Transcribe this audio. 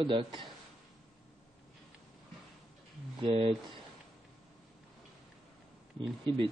Product that inhibits.